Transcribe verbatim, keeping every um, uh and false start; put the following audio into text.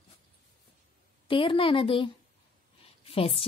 தேர்னா என்னது? ஃபெஸ்டிவல்.